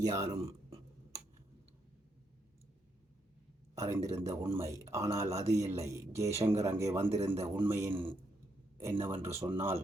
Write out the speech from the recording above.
யாரும் அறிந்திருந்த உண்மை. ஆனால் அது இல்லை. ஜெய்சங்கர் அங்கே வந்திருந்த உண்மையின் என்னவென்று சொன்னால்,